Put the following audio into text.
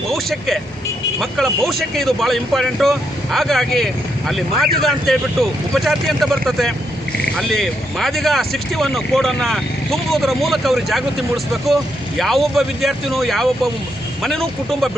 ಭವಿಷ್ಯಕ್ಕೆ, ಮಕ್ಕಳ ಭವಿಷ್ಯಕ್ಕೆ ಇದು ಭಾಳ ಇಂಪಾರ್ಟೆಂಟು. ಹಾಗಾಗಿ ಅಲ್ಲಿ ಮಾದಿಗ ಅಂತ ಹೇಳ್ಬಿಟ್ಟು ಉಪಜಾತಿ ಅಂತ ಬರ್ತತೆ. ಅಲ್ಲಿ ಮಾದಿಗ 61 ಕೋಡನ್ನು ತುಂಬುವುದರ ಮೂಲಕ ಅವ್ರಿಗೆ ಜಾಗೃತಿ ಮೂಡಿಸಬೇಕು. ಯಾವೊಬ್ಬ ವಿದ್ಯಾರ್ಥಿನೂ, ಯಾವೊಬ್ಬ ಮನೆಯೂ ಕುಟುಂಬ.